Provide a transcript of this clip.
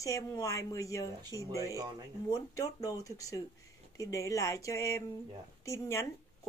Xem ngoài 10 giờ thì Dạ, số 10 để còn anh ạ. Muốn chốt đồ thực sự thì để lại cho em tin nhắn.